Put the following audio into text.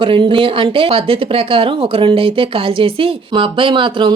రెండు అంటే పద్ధతి ప్రకారం ఒక రెండు అయితే కాల్ చేసి మా అబ్బాయి మాత్రం.